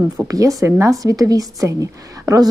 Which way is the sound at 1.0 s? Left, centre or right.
Right.